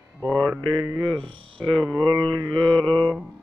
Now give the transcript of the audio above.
Body को stable करो।